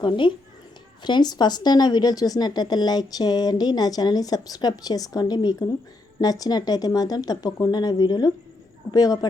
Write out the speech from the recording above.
Friends, first నా video చూసినట్టయితే like చేయండి, నా ఛానల్ని సబ్స్క్రైబ్ చేసుకోండి. మీకు నచ్చినట్టయితే మాత్రం తప్పకుండా నా వీడియోలు ఉపయోగపడతాయి.